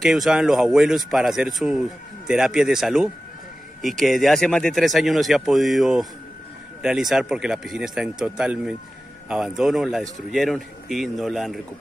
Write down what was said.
Que usaban los abuelos para hacer sus terapias de salud y que desde hace más de 3 años no se ha podido realizar porque la piscina está en total abandono, la destruyeron y no la han recuperado.